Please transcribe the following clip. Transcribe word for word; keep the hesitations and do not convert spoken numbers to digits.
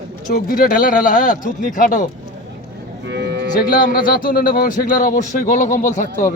চোখ দুটো ঢেলা ঢেলা, হ্যাঁ, থুতনি খাটো। যেগুলা আমরা জাত উন্নয়নে পাবো সেগুলার অবশ্যই গলকম্বল থাকতে হবে।